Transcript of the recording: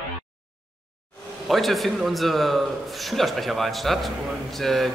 Heute finden unsere Schülersprecherwahlen statt und